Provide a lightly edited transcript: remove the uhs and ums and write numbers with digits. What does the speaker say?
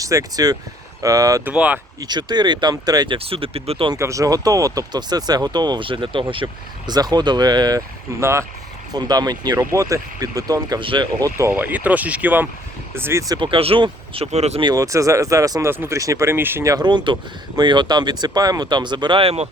Секцію 2 і 4, і там третя. Всюди підбетонка вже готова, тобто все це готово вже для того, щоб заходили на фундаментні роботи. Підбетонка вже готова. І трошечки вам звідси покажу, щоб ви розуміли, оце зараз у нас внутрішнє переміщення ґрунту. Ми його там відсипаємо, там забираємо.